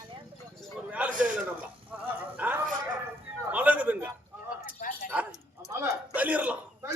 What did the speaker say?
ஒரு வேலை செய்யல நம்ம. மலகுதுங்க, தள்ளிடலாம்.